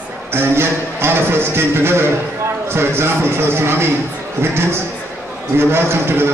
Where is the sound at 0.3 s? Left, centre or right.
Right.